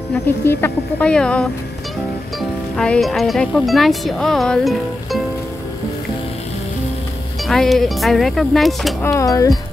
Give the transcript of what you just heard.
Nakikita ko po kayo. I recognize you all. I recognize you all.